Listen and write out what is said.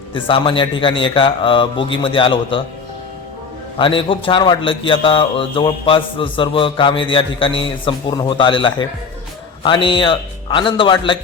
ते सामान या ठिकाणी एका बोगीमध्ये आलं होतं आणि खूप छान वाटलं की आता जवळपास सर्व काम या ठिकाणी संपूर्ण होत आलेलं आहे आणि आनंद वाटला.